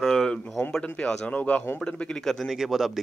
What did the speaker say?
Home button पे आ जाना होगा। होम बटन पे क्लिक कर देने के बाद आप